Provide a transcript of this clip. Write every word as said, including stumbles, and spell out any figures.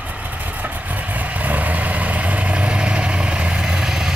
(no speech)